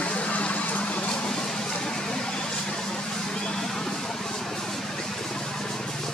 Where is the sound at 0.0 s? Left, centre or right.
Left.